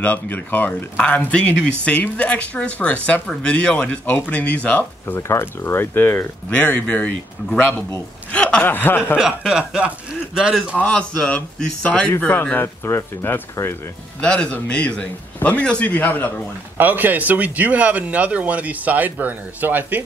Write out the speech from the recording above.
It up and get a card. I'm thinking, do we save the extras for a separate video and just opening these up? Because the cards are right there. Very, very grabbable. That is awesome. The side burner. If you found that thrifting, that's crazy. That is amazing. Let me go see if we have another one. Okay, so we do have another one of these side burners. So I think